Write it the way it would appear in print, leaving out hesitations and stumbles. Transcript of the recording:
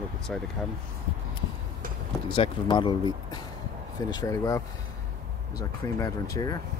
Look inside the cabin. The executive model will be finished fairly well. There's our cream leather interior.